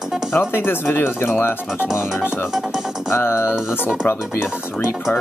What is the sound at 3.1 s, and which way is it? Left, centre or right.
Music, left.